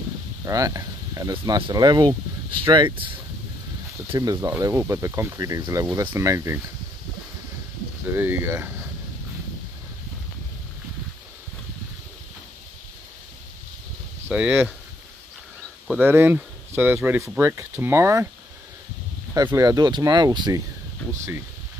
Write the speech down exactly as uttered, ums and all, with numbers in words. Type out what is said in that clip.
All right, and it's nice and level, straight. The timber's not level, but the concrete is level. That's the main thing. So there you go. So yeah, put that in. So that's ready for brick tomorrow. Hopefully I do it tomorrow. We'll see. We'll see.